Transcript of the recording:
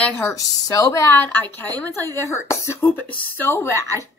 It hurt so bad. I can't even tell you, it hurt so, so bad.